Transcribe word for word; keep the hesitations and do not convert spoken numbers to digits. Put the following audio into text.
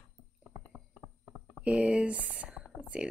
is, let's see,